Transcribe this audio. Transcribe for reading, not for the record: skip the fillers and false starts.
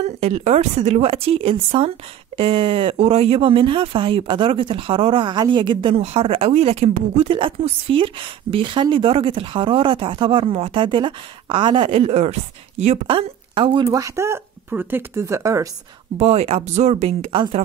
ال Earth دلوقتي ال sun قريبة منها، فهيبقى درجة الحرارة عالية جدا وحر قوي، لكن بوجود ال atmosphere بيخلي درجة الحرارة تعتبر معتدلة على ال Earth. يبقى أول واحدة protect the earth by absorbing.